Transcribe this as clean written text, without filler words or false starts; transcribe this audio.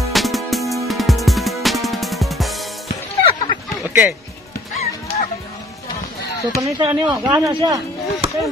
Okay. So pangita niyo, gaana siya.